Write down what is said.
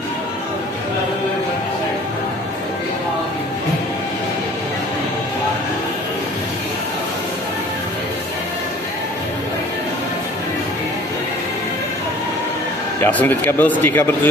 Já jsem teďka byl sticha, protože